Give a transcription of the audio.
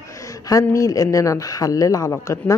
هنميل إننا نحلل علاقتنا.